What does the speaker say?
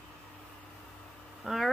All